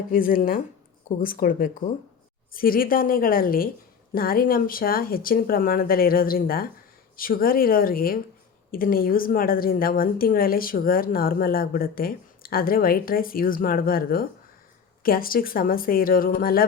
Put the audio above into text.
ವಿಸಿಲ್ನ ಕೂಗಿಸ್ಕೊಳ್ಬೇಕು. ಸಿರಿಧಾನ್ಯಗಳಲ್ಲಿ ನಾರಿನಂಶ ಹೆಚ್ಚಿನ ಪ್ರಮಾಣದಲ್ಲಿ ಇರೋದ್ರಿಂದ ಶುಗರ್ ಇರೋರಿಗೆ ಇದನ್ನು ಯೂಸ್ ಮಾಡೋದ್ರಿಂದ ಒಂದು ತಿಂಗಳಲ್ಲೇ ಶುಗರ್ ನಾರ್ಮಲ್ ಆಗಿಬಿಡುತ್ತೆ. ಆದರೆ white rice use ಮಾಡಬಾರ್ದು. ಗ್ಯಾಸ್ಟ್ರಿಕ್ ಸಮಸ್ಯೆ ಇರೋರು, ಮಲ.